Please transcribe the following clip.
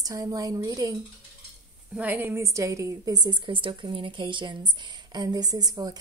Timeline reading. My name is Jadie. This is Crystal Communications, and this is for